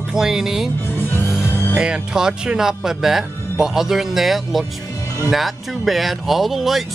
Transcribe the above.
Cleaning and touching up a bit, but other than that, looks not too bad. All the light